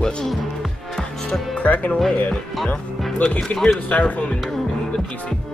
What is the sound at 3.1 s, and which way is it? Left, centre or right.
Speech, left.